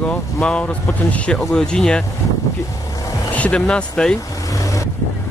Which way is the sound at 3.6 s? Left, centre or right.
Centre.